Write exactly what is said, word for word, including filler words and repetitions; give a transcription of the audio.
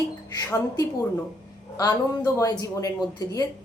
শান্তিপূর্ণ আনন্দময় জীবনের মধ্যে দিয়ে।